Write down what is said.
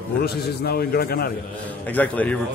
Bourousis is now in Gran Canaria. Exactly. He